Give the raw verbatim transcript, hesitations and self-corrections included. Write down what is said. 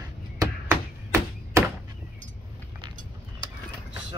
So.